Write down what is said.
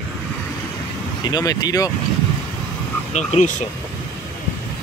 Si no me tiro, no cruzo.